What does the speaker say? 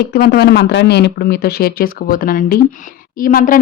శక్తివంతమైన మంత్రాన్ని నేను ఇప్పుడు మీతో షేర్ చేసుకోబోతున్నానండి. ఈ మంత్రాన్ని